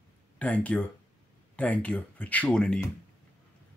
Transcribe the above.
Thank you. Thank you for tuning in.